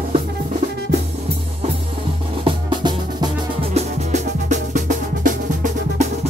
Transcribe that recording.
(no speech)